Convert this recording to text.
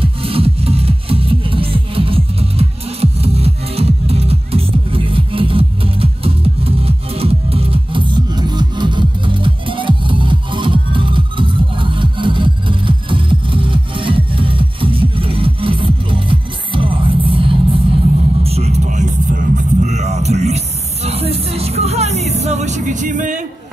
Przed Państwem Beatrice. Cześć, cześć kochani, znowu się widzimy.